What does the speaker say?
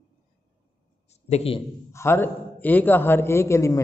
देखिए हर ए का हर एक एलिमेंट।